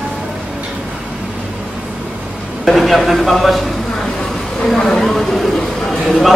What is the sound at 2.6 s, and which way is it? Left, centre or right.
A woman's voice, centre.